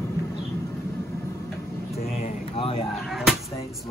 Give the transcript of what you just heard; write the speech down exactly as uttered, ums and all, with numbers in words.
Dang. Oh yeah, those things.